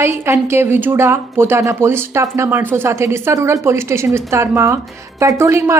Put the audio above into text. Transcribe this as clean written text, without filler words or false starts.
NK Vijuda પોતાના police સ્ટાફના માણસો સાથે ડીસા rural police station વિસ્તારમાં પેટ્રોલિંગમાં.